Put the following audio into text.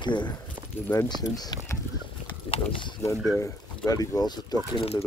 Dimensions, because then the belly will also tuck in a little.